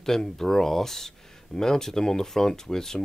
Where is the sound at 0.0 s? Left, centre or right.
Centre.